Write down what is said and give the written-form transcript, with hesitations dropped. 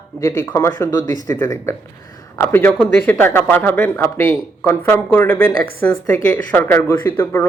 যেটি ক্ষমাসুন্দর দৃষ্টিতে দেখবেন। আপনি যখন দেশে টাকা পাঠাবেন, আপনি কনফার্ম করে নেবেন এক্সচেঞ্জ থেকে সরকার ঘোষিত।